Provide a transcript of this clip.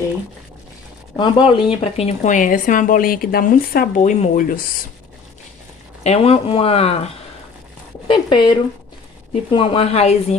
É uma bolinha, pra quem não conhece, é uma bolinha que dá muito sabor em molhos. É um tempero, tipo uma raizinha.